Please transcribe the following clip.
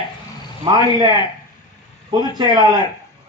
மாநில பொதுச் செயலாளர்.